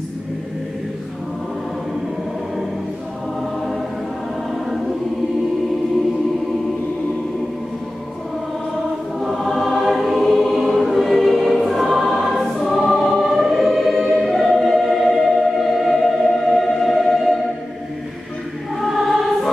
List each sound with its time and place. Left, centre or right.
4.5 s choir: centre
9.2 s choir: centre
14.1 s music: centre
18.8 s choir: centre